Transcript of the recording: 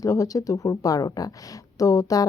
হচ্ছে দুপুর 12টা। তো তার